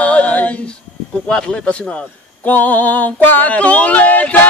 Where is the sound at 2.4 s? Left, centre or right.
Left.